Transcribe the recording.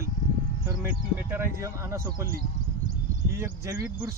तर मेटारायझियम अनासोपल्ली ही एक जैविक बुरशी.